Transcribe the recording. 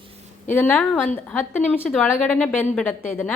ಇದನ್ನು ಒಂದು 10 ನಿಮಿಷದ ಒಳಗಡೆನೆ ಬೆಂದುಬಿಡುತ್ತೆ ಇದನ್ನು.